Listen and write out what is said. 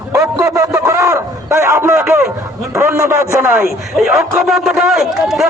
ঐক্যবদ্ধ করার, তাই আপনাকে ধন্যবাদ জানাই। এই ঐক্যবদ্ধতাই।